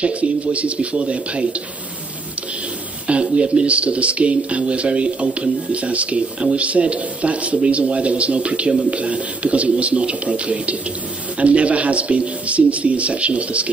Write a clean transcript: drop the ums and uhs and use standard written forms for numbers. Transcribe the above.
Check the invoices before they're paid. We administer the scheme and we're very open with that scheme. And we've said that's the reason why there was no procurement plan, because it was not appropriated and never has been since the inception of the scheme.